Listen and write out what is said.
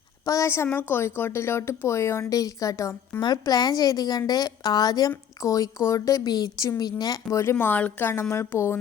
അപ്പോൾ ഗൈസ്, നമ്മൾ കോഴിക്കോട്ടിലോട്ട് പോയോണ്ടിരിക്കുക കേട്ടോ. നമ്മൾ പ്ലാൻ ചെയ്ത് കണ്ട് ആദ്യം കോഴിക്കോട് ബീച്ചും പിന്നെ ഒരു മാൾക്കാണ് നമ്മൾ പോകുന്നത്.